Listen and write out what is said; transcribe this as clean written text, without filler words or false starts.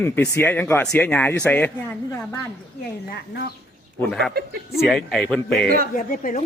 ไปเสียหยังก็เสียหยาอยู่ไส ยานอยู่หน้าบ้านใหญ่ละเนาะ พุ่นครับ เสียไอ้เพิ่นเป เหยียบได้ไปโรง